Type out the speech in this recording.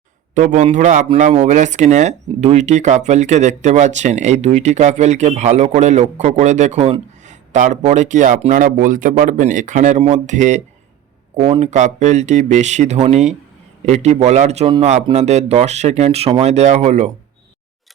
তো বন্ধুরা, আপনারা মোবাইলের স্ক্রিনে দুইটি কাপেলকে দেখতে পাচ্ছেন। এই দুইটি কাপেলকে ভালো করে লক্ষ্য করে দেখুন। তারপরে কি আপনারা বলতে পারবেন এখানের মধ্যে কোন কাপেলটি বেশি ধনী? এটি বলার জন্য আপনাদের 10 সেকেন্ড সময় দেওয়া হলো।